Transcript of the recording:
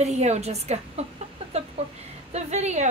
Video just go. The video.